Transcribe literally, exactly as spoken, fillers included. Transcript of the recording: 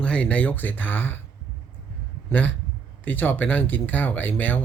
ให้นายกเศรษฐา นะ ที่ชอบไปนั่งกินข้าวกับไอ้แมว